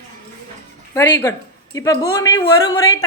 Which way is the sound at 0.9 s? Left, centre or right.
Centre.